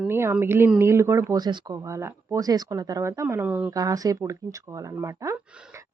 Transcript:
ఆ మిగిలిన నీళ్ళు కూడా పోసేసుకోవాలి. పోసేసుకున్న తర్వాత మనం కాసేపు ఉడికించుకోవాలన్నమాట.